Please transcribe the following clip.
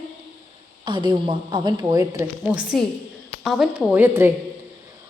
അതെ ഉമ്മ, അവൻ പോയത്രേ. മുഹ്സി, അവൻ പോയത്രേ.